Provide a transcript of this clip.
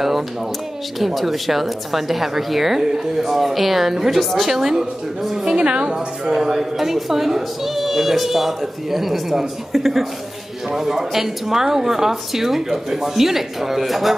She came to a show. That's fun to have her here. And we're just chilling, hanging out, having fun. Then they start at the end. They start. And tomorrow we're off to Munich, where